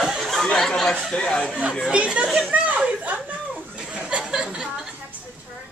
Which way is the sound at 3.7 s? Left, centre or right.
Right.